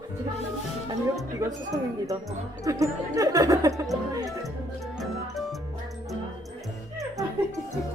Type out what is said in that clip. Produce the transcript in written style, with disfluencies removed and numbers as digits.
아니요, 이건 수성입니다.